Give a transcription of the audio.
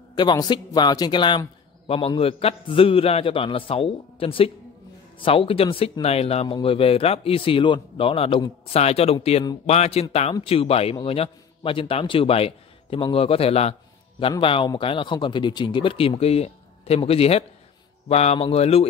Cái vòng xích vào trên cái lam và mọi người cắt dư ra cho toàn là 6 chân xích. 6 cái chân xích này là mọi người về ráp easy luôn. Đó là đồng xài cho đồng tiền 3 trên 8 trừ 7 mọi người nhá. 3 trên 8 trừ 7 thì mọi người có thể là gắn vào một cái là không cần phải điều chỉnh cái bất kỳ một cái thêm một cái gì hết. Và mọi người lưu.